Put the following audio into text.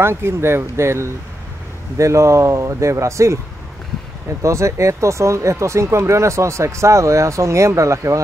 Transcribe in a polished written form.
Ranking de Brasil. Entonces estos 5 embriones son sexados, esas son hembras las que van